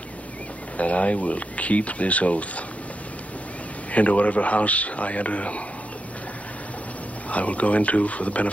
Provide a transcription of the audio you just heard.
That I will keep this oath. Into whatever house I enter, I will go into for the benefit.